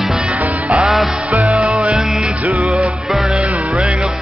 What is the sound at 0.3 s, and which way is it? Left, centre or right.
Music, right.